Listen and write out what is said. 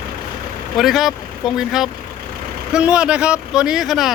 สวัสดีครับปงวินครับ เครื่องนวดนะครับ ตัวนี้ขนาด